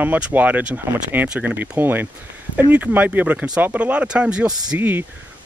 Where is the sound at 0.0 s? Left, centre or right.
Right.